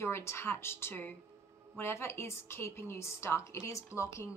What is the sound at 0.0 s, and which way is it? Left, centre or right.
A woman's voice, left.